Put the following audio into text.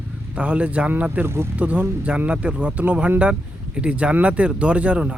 তাহলে জান্নাতের গুপ্তধন, জান্নাতের রত্নভাণ্ডার, এটি জান্নাতের দরজারও না।